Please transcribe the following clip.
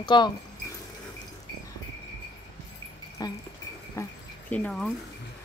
กล้อง พี่น้อง